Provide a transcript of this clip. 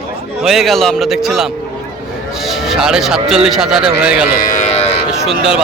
হয়ে গেল, আমরা দেখছিলাম 47,500-এ হয়ে গেল। বেশ সুন্দর।